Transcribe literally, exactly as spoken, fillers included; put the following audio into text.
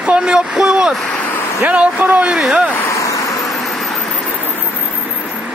Qonni yopib qo'yyapsiz. Yana orqaroq yuring, ha.